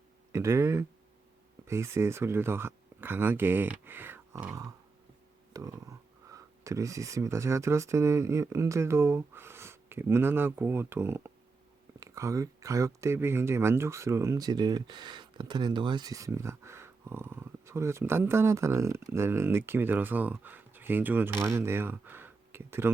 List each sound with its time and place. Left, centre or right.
0.3 s speech: centre